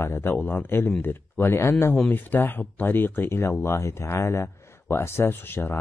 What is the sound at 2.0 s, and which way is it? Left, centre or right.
Speech, left.